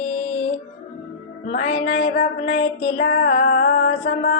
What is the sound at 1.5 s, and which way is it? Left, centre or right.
Female singing, left.